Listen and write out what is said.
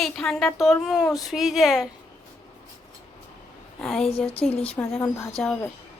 এই ঠান্ডা তরমুজ ফ্রিজের। আর এই যে হচ্ছে ইলিশ মাছ এখন ভাজা হবে।